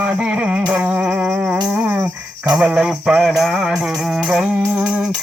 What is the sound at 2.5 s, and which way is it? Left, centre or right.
Music, centre.